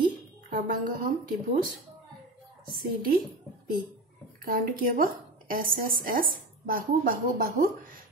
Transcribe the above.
সৰ্বাংগসম ত্ৰিভুজ CDP। কাৰণটো কি হ'ব? SSS, বাহু বাহু বাহু।